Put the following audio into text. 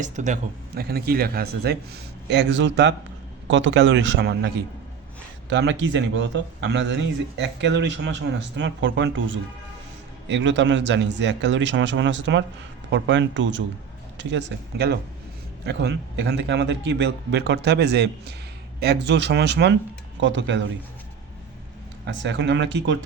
তো দেখো এখানে কি লেখা আছে যে 1 জুল তাপ কত ক্যালোরির সমান নাকি? তো আমরা কি জানি বলো তো? আমরা জানি যে 1 ক্যালোরি সমান সমান হচ্ছে তোমার 4.2 জুল। এগুলো তো আমরা জানি যে 1 ক্যালোরি সমান সমান হচ্ছে তোমার 4.2 জুল, ঠিক আছে, গেল। এখন এখান থেকে আমাদের কি বের করতে হবে যে 1 জুল সমান সমান কত ক্যালোরি। আচ্ছা, এখন আমরা কি করতে